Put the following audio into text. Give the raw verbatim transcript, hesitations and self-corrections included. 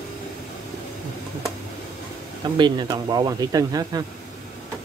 Tấm pin này toàn bộ bằng thủy tinh hết ha.